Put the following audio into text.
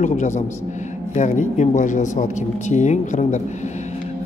Қылып жазамыз. Яғни мен былай жаза салады екенмін: тең, қараңдар.